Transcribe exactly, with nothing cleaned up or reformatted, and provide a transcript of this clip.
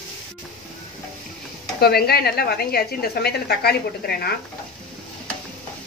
இப்போ வெங்காயம் நல்லா வதங்கியாச்சு. இந்த சமயத்தில் தக்காளி போட்டுக்கிறேன் நான்.